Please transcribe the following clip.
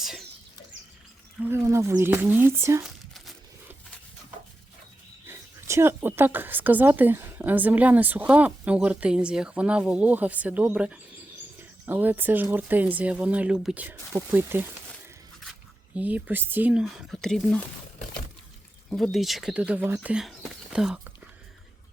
Але вона вирівняється. Хоча, отак сказати, земля не суха у гортензіях, вона волога, все добре. Але це ж гортензія, вона любить попити. Їй постійно потрібно водички додавати. Так.